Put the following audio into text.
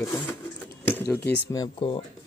जो कि इसमें आपको।